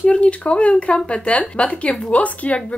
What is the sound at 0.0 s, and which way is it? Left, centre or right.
Speech, left.